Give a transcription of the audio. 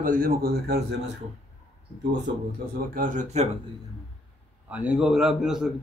Da idemo kod lekara zemaljskog, tu osobu, ta osoba kaže treba da idemo. A njegov rab Miroslav.